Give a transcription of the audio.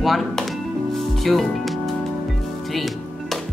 1, 2, 3.